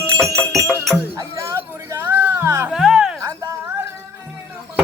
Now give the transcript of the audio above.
ஐயா முருகா, அந்த ஆறு.